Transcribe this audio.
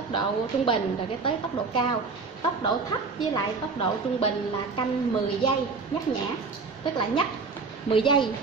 Tốc độ trung bình rồi cái tới tốc độ cao. Tốc độ thấp với lại tốc độ trung bình là canh 10 giây nhấp nhả, tức là nhấp 10 giây.